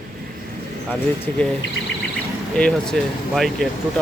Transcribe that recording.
আর এদিক থেকে এই হচ্ছে বাইকের টোটাল।